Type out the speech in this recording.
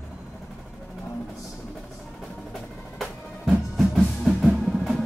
(no speech)